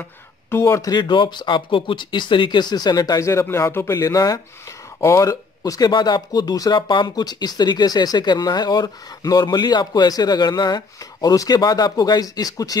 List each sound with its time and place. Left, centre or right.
0.5 s speech: left
0.8 s speech: left
3.2 s speech: left
5.0 s speech: left
5.3 s speech: left
5.9 s speech: left
6.9 s speech: left